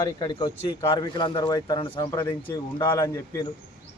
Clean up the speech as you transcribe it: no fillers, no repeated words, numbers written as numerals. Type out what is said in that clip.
ఇక్కడికి వచ్చి కార్మికులందరూ పోయి తనను సంప్రదించి ఉండాలని చెప్పారు.